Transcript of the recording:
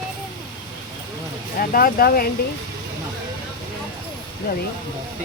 ഏതാ ഇതാ വേണ്ടി? ഇത് മതി.